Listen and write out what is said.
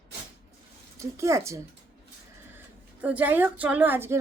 ঠিকই আছে। তো যাই হোক, চলো আজকের।